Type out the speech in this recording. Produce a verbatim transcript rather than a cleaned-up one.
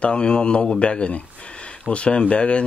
Там има много бягане. Освен бягане,